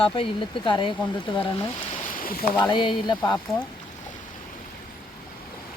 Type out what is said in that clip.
இழுத்து கரையை கொண்டுட்டு வரணும். இப்போ வலையில பார்ப்போம்.